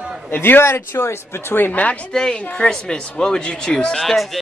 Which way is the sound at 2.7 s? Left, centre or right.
Left.